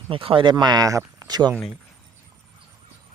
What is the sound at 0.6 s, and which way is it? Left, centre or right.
Speech, right.